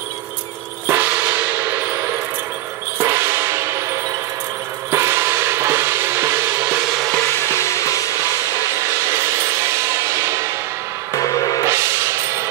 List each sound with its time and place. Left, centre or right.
0.8 s music: right
3.0 s a sound: right
4.9 s music: right
7.5 s music: left
9.7 s a sound: right
11.1 s music: left
11.6 s music: right